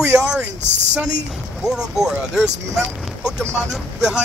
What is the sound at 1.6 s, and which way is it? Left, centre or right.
Speech, centre.